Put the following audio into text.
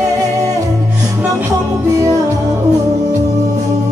Nang hong bia un.